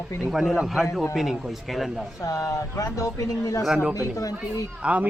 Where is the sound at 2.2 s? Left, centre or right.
Left.